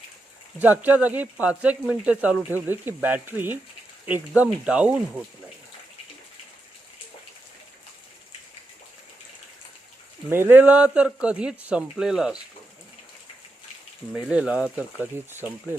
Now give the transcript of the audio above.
जागच्या जागी 5 एक मिनिटे चालू ठेवली की बॅटरी एकदम डाऊन होत नाही. मेलेला तर कधीच संपलेला असतो, मेलेला तर कधीच संपलेला.